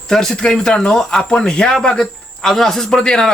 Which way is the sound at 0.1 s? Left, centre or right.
Centre.